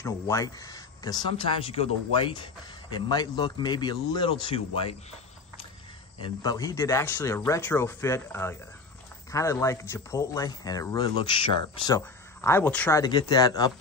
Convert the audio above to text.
White, because sometimes you go the white, it might look maybe a little too white. But he did actually a retrofit, kind of like Chipotle, and it really looks sharp. So I will try to get that up.